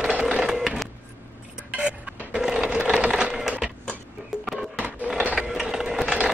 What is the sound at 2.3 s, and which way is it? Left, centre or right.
Wood, centre.